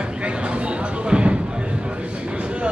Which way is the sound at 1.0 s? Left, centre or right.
Right.